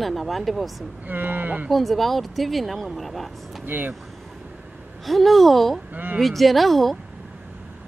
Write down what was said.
N'abandi bose abakunzi ba All TV namwe murabazi. Yego. Hano bigeraho.